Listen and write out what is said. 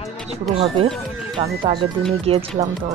শুরু হবে। তো আমি তো আগের দিনই গিয়েছিলাম, তো।